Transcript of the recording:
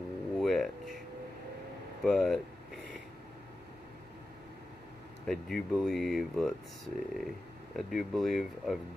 which, but I do believe, let's see, I do believe I've